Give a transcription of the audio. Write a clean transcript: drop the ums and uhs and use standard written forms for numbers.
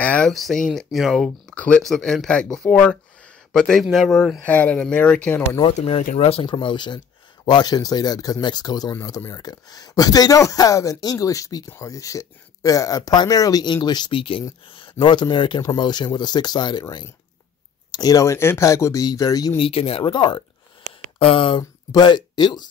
Have seen, you know, clips of Impact before, but they've never had an American or North American wrestling promotion. Well, I shouldn't say that because Mexico is on North America. But they don't have an English-speaking, oh, shit, a primarily English-speaking North American promotion with a six-sided ring. You know, and Impact would be very unique in that regard. But it